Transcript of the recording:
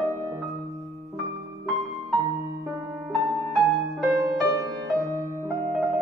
(no speech)